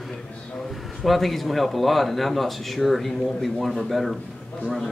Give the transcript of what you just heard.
Well, I think he's going to help a lot, and I'm not so sure he won't be one of our better perimeter.